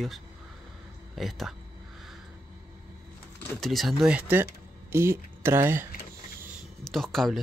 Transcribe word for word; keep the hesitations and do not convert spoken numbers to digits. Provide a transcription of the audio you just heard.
Ahí está. Utilizando este, y trae dos cables.